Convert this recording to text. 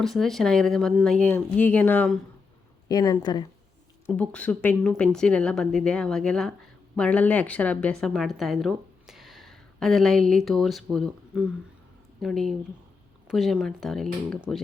ತೋರಿಸಿದ್ರೆ ಚೆನ್ನಾಗಿರುತ್ತೆ. ಮತ್ತು ಈಗಿನ ಏನಂತಾರೆ, books, pen, pencil ಎಲ್ಲ ಬಂದಿದೆ. ಅವಾಗೆಲ್ಲ ಮರಳಲ್ಲೇ ಅಕ್ಷರಾಭ್ಯಾಸ ಮಾಡ್ತಾಯಿದ್ರು. ಅದೆಲ್ಲ ಇಲ್ಲಿ ತೋರಿಸ್ಬೋದು. ನೋಡಿ, ಇವರು ಪೂಜೆ ಮಾಡ್ತಾವ್ರೆ, ಲಿಂಗ ಪೂಜೆ.